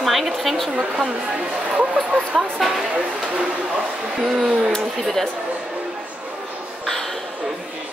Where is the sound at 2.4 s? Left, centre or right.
Centre.